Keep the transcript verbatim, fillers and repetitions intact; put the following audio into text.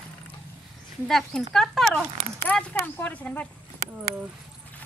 देखथिन कतऽ रहथिन, काज काम करै छथिन बैठ। ओ।